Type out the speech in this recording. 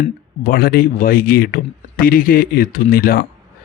വളരെ വൈകിയിട്ടും തിരികെ എത്തുന്നില്ല.